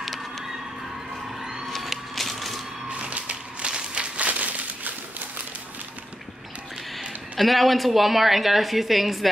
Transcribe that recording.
And then I went to Walmart and got a few things